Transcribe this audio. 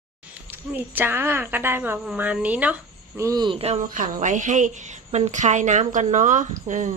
นี่จ้าก็ได้มาประมาณนี้เนาะนี่ก็เอามาขังไว้ให้มันคายน้ำกันเนาะ